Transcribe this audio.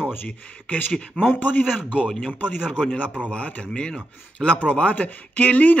Che schifo. Ma un po' di vergogna, un po' di vergogna la provate almeno? La provate? Chiellini.